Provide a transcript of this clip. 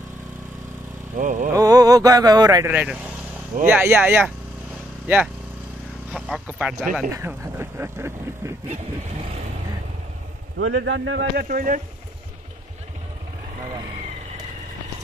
हो हो हो हो, गयो गयो, राइडर राइडर। या या या या, अर्को पार्ट जाला नि। टोइलेट जान्न बाजा, टोइलेट।